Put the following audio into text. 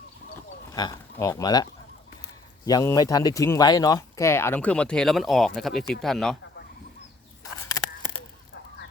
อ่ะออกมาแล้ว ยังไม่ทันได้ทิ้งไว้เนาะแค่เอาน้ำเครื่องมาเทแล้วมันออกนะครับ FC ท่านเนาะ